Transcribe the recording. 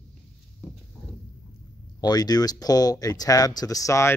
All you do is pull a tab to the side.